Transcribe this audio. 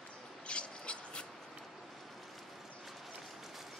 (no speech)